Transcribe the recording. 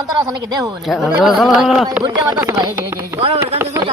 অন্তর আছে নাকি দেহ? চলো, চলো, চলো। ঘুরতে মারতাছে ভাই, এই যে এই যে এই যে। বরাবর।